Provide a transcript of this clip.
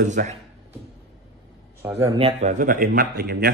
Đơn giản, xóa rất là nét và rất là êm mắt anh em nhé.